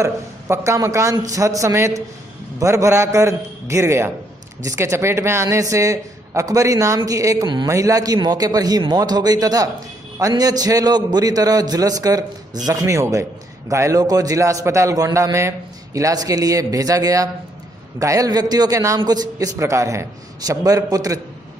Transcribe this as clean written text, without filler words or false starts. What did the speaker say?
पक्का मकान छत समेत भर भरा कर गिर गया, जिसके चपेट में आने से अकबरी नाम की एक महिला की मौके पर ही मौत हो गई तथा अन्य 6 लोग बुरी तरह झुलसकर जख्मी हो गए। घायलों को जिला अस्पताल गोंडा में इलाज के लिए भेजा गया। घायल व्यक्तियों के नाम कुछ इस प्रकार हैं: शब्बर पुत्र।